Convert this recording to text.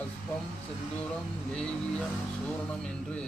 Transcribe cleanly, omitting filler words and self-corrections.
பஸ்பம், செந்தூரம், லேகியம், சூரணம் என்று.